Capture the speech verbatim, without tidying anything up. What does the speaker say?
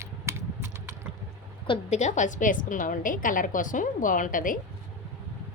కొద్దిగా పసుపు వేసుకుందామండి, కలర్ కోసం బాగుంటుంది.